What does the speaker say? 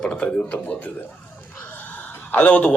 ಪಡ್ತಾ ಇದೀವಿ ಅಂತ ಗೊತ್ತಿದೆ. ಆದರೆ ಅವತ್ತು.